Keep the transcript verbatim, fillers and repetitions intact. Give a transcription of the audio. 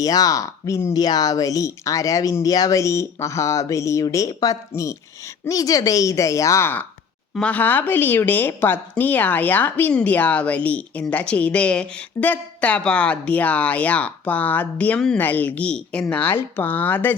വിന്ധ്യാവലി. ആരാ വിന്ധ്യാവലി? മഹാബലിയുടെ പത്നി. നിജദൈതയാ, മഹാബലിയുടെ പത്നിയായ വിന്ധ്യാവലി എന്താ ചെയ്തേ? ദത്തപാദ്യായ, പാദ്യം നൽകി. എന്നാൽ പാദ.